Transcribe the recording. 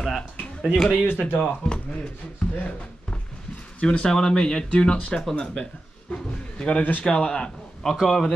That. Then you've got to use the door. Do you understand what I mean? Yeah, do not step on that bit. You got to just go like that. Or go over this.